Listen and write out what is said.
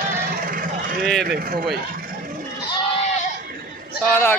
ये देखो भाई सारा।